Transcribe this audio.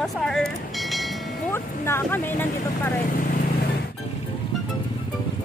Sa our booth na kami, nandito pa rin.